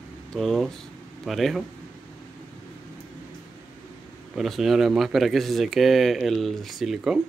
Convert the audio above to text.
Todos parejos. Bueno, señores, vamos a esperar que se seque el silicón.